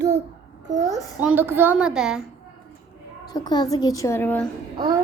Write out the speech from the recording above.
9. 19 olmadı. Çok hızlı geçiyor araba.